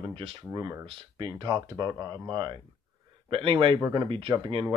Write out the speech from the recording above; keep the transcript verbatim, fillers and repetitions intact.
Than just rumors being talked about online. But anyway, we're gonna be jumping in.